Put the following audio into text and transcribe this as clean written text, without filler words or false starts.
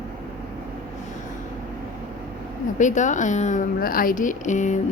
അപ്പോൾ ഇതാ നമ്മൾ അരി.